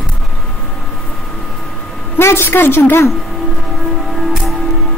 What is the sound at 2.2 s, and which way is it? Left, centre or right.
Speech, left.